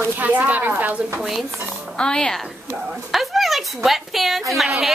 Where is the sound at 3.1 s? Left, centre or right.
Centre.